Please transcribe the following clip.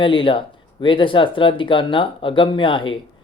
लीला वेदशास्त्रादिकांना अगम्य आहे.